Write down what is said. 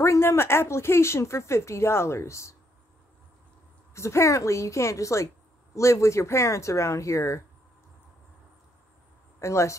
Bring them an application for $50. Because apparently you can't just, like, live with your parents around here unless